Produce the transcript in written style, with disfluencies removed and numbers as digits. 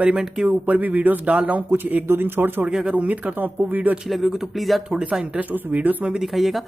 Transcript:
Experiment के ऊपर भी वीडियोस डाल रहा हूँ कुछ एक दो दिन छोड़ छोड़ के। अगर उम्मीद करता हूँ आपको वीडियो अच्छी लग रही होगी तो प्लीज यार थोड़ा सा इंटरेस्ट उस वीडियोस में भी दिखाइएगा।